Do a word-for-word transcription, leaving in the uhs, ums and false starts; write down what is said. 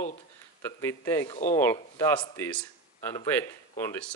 That we take all dusties and wet conditions.